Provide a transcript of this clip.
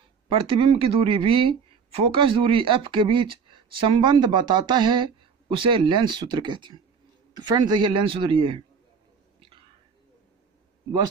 प्रतिबिंब की दूरी v, focus दूरी f के बीच संबंध बताता है, उसे लेंस सूत्र कहते हैं। तो फ्रेंड्स देखिए, लेंस सूत्र ये है,